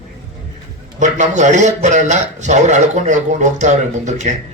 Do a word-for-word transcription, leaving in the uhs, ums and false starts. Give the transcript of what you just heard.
But ನಮ್ಗೆ ಅಳಿಯಕ್ ಬರಲ್ಲ. So ಅವ್ರು ಅಳ್ಕೊಂಡು ಅಳ್ಕೊಂಡು ಹೋಗ್ತಾವ್ರೆ ಮುಂದಕ್ಕೆ.